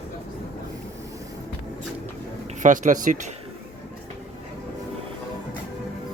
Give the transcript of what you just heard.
First class seat.